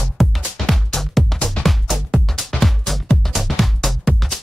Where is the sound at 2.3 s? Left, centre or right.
Centre.